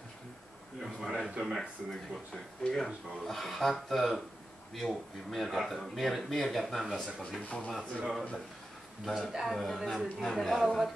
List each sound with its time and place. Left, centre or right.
0.8 s a sound: centre
1.4 s speech: centre
7.4 s speech: left
8.0 s speech: centre
9.3 s speech: centre